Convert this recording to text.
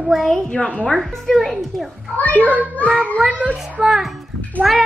Way. You want more? Let's do it in here. Mom, one more spot. Why?